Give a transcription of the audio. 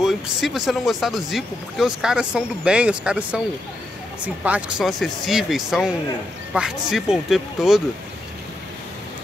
É impossível você não gostar do Zico, porque os caras são do bem, os caras são simpáticos, são acessíveis, participam o tempo todo.